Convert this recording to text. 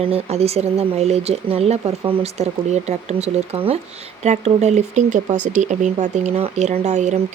அதிசிறந்த mileage, நல்ல performance தரக்கூடிய டிராக்டர்னு சொல்லியிருக்காங்க. டிராக்டரோட லிஃப்டிங் கெப்பாசிட்டி அப்படின்னு பார்த்தீங்கன்னா 2000.